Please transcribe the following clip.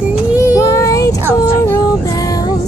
White coral bells.